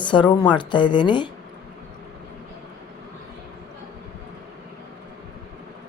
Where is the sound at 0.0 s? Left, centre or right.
Centre.